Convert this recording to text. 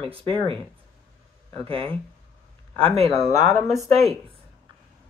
Experience. Okay? I made a lot of mistakes.